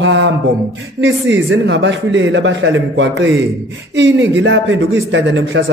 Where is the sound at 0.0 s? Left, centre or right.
Right.